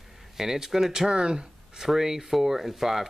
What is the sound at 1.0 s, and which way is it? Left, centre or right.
Speech, right.